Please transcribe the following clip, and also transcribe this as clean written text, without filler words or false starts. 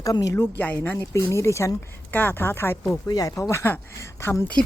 ก็มีลูกใหญ่นะในปีนี้ดิฉันกล้าท้าทายปลูกลูกใหญ่เพราะว่าทำที่